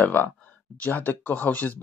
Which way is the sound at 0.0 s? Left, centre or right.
Left.